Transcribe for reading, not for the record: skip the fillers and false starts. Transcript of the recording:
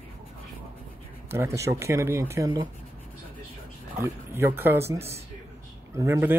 And I can show Kennedy and Kendall, your cousins. Remember them?